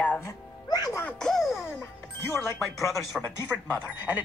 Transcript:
What a team! You are like my brothers from a different mother, and it.